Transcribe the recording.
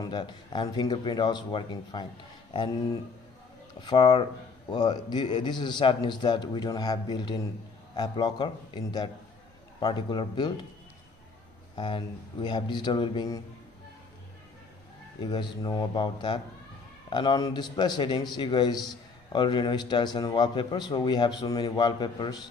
That, and fingerprint also working fine. And for this is sad news that we don't have built-in AppLocker in that particular build, and we have digital well-being, you guys know about that. And on display settings, you guys already know styles and wallpaper. So we have so many wallpapers.